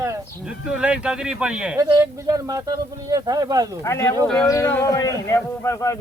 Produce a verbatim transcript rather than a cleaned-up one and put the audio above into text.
જૂતું લઈને કગરી પડીએ. એ તો એકબીજાને માતાનું પેલું એ થાય બાજુ. આ લેબુ ફેરવી નાખો ભાઈ, લેબુ ઉપર કોઈ.